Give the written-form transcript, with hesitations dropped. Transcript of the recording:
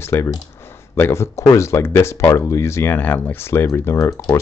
Slavery. Like, of course, like this part of Louisiana had like slavery. There were of course.